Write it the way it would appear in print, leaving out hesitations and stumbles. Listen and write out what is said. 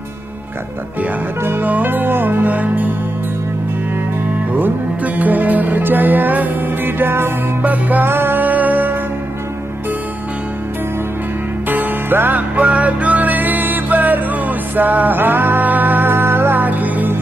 Kata tiada lowongan untuk kerja yang didambakan. Tak peduli berusaha lagi.